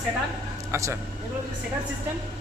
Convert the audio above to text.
সেটার। আচ্ছা। এগুলো হচ্ছে সেটার সিস্টেম।